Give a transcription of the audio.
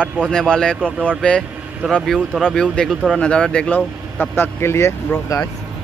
पहुंचने वाले हैं क्लॉक टावर पे। थोड़ा व्यू देख लो, थोड़ा नज़ारा देख लो, तब तक के लिए ब्रो गाइस।